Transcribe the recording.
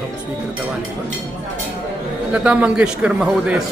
स्वीकृतवान् एव। लता मङ्गेश्कर् महोदयस्य।